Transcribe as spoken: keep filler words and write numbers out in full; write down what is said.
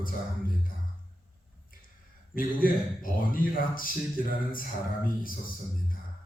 합니다. 미국에 버니 라칙이라는 사람이 있었습니다.